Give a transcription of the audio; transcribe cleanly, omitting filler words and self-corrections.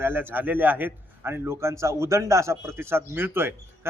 रॅल्या झालेल्या आहेत आणि लोकांचा उदंड असा प्रतिसाद मिळतोय.